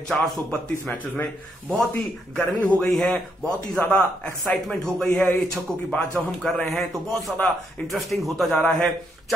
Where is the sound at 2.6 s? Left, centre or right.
Centre.